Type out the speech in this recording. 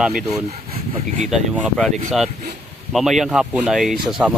Doon makikita yung mga products at mamayang hapon ay sasama.